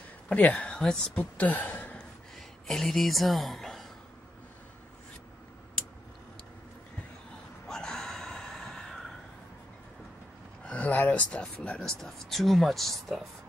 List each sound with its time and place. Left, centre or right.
0.3 s speech: centre
2.0 s a sound: centre
7.6 s gasp: centre
10.6 s speech: centre
11.8 s speech: centre